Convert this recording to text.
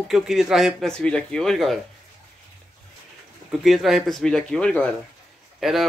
O que eu queria trazer para esse vídeo aqui hoje, galera. O que eu queria trazer para esse vídeo aqui hoje, galera, era